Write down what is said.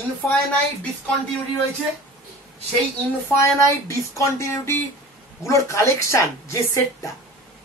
Infinite discontinuity রয়েছে, সেই infinite discontinuity গুলোর কালেকশন যে সেটটা।